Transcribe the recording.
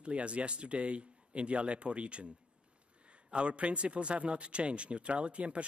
As yesterday in the Aleppo region. Our principles have not changed. Neutrality and